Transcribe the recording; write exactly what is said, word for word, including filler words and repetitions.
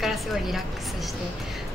からすごいリラックスして。